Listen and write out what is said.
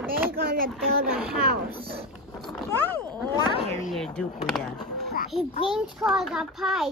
They're gonna build a house. What does a carrier do, Kuya? He brings cars up high.